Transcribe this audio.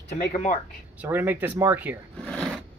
to make a mark. So we're gonna make this mark here.